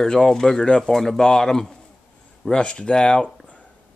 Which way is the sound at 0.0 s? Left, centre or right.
Centre.